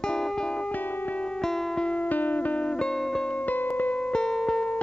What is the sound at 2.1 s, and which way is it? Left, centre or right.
Music, left.